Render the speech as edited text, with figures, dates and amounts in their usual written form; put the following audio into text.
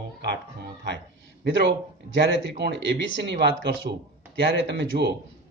કાટખૂણો થાય. મિત્રો, જ્યારે ત્રિકોણ એબીસીની વાત કરશું ત્યારે તમે જુઓ.